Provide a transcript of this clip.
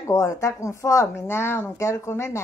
Agora, tá com fome? Não, não quero comer nada.